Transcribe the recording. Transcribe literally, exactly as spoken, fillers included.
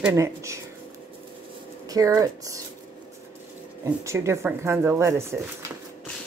Spinach, carrots, and two different kinds of lettuces.